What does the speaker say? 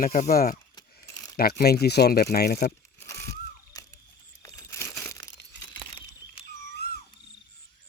นะครับว่า ดักแมงจีซอนแบบไหนนะครับ